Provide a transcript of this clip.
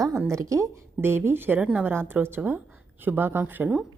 అందరికీ దేవి శరన్నవరాత్రోత్సవ శుభాకాంక్షలు.